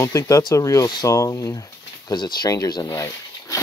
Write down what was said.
Don't think that's a real song. Because it's Strangers in the Night.